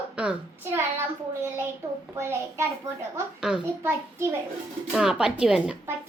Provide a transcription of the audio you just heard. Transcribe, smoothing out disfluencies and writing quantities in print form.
ഇച്ചിരി വെള്ളം പുളിയെല്ലാം ഇട്ട് ഉപ്പെല്ലാം ഇട്ട് അടുപ്പോട്ട് വെക്കും. ഈ പറ്റി വരും. ആ, പറ്റി വരണം. പറ്റി.